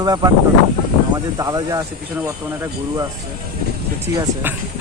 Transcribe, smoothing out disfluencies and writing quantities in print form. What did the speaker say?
ব্যাপারটা না, আমাদের দাদা যা আছে পিছনে বর্তমানে একটা গরু আসছে, তো ঠিক আছে।